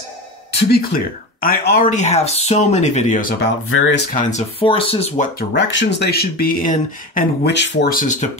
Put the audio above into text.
To be clear, I already have so many videos about various kinds of forces, what directions they should be in, and which forces to